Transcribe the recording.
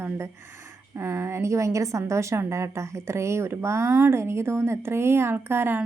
എനിക്ക് ഭയങ്കര സന്തോഷമുണ്ട് കേട്ടോ. ഇത്രയും ഒരുപാട്, എനിക്ക് തോന്നുന്നു എത്രയും ആൾക്കാരാണ്.